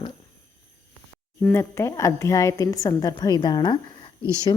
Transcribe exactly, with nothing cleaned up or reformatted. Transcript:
ഇന്നത്തെ അധ്യായത്തിന്റെ സന്ദർഭം ഇതാണ്. ഈശോ.